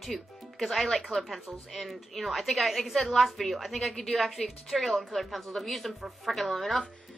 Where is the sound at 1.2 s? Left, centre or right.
Centre.